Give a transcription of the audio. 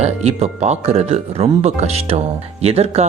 இப்ப பார்க்கறது ரொம்ப கஷ்டம். எதற்காக?